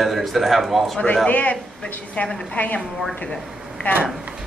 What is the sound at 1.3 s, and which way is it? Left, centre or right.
A man's voice, left.